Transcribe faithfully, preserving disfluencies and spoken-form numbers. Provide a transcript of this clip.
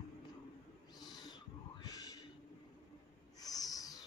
Swoosh.